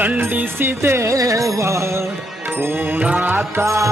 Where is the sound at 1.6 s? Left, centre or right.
Right.